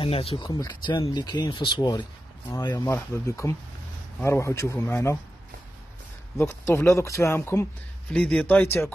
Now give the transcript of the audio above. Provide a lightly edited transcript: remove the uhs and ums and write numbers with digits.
نعطيكم الكتان اللي كاين في صواري. هيا مرحبا بكم، اروحوا تشوفوا معنا. دوك الطفلة دوك تفهمكم في les détails تاع.